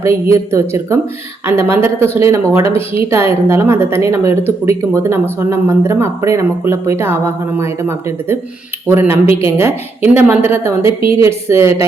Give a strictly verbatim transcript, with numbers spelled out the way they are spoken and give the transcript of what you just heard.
அப்படியே ஈர்த்து வச்சுருக்கோம். அந்த மந்திரத்தை சொல்லி நம்ம உடம்பு ஹீட்டாக இருந்தாலும் அந்த தண்ணியை நம்ம எடுத்து குடிக்கும்போது நம்ம சொன்ன மந்திரம் அப்படியே நமக்குள்ளே போயிட்டு ஆவாகனம் ஆகிடும் அப்படின்றது ஒரு நம்பிக்கைங்க. இந்த மந்திரத்தை வந்து பீரியட்ஸ்.